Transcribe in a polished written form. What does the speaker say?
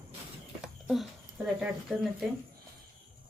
അപ്പോൾ ഇതൊക്കെ അടുത്ത് നിന്നിട്ട്.